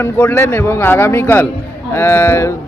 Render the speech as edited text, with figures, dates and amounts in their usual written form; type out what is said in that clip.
করলেন এবং আগামীকাল।